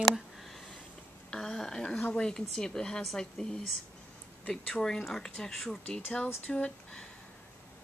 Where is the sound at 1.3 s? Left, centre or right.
Centre.